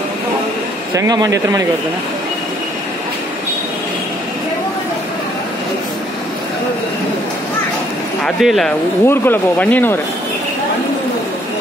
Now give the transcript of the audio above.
செங்கம் வண்டி எத்தனை மணிக்கு வருதுண்ணா? அது இல்லை, ஊருக்குள்ளே போ, வன்னியனூர்.